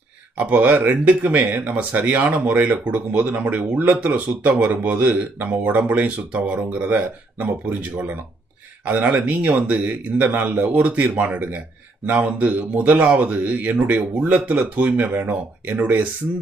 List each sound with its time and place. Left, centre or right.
0.4 s speech: right
8.8 s speech: right